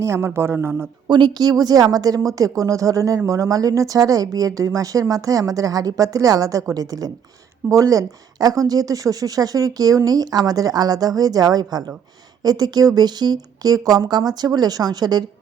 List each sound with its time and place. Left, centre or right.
0.0 s speech: right
1.0 s speech: right